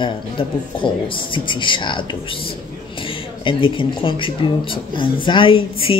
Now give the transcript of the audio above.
The book called City Shadows, and they can contribute to anxiety.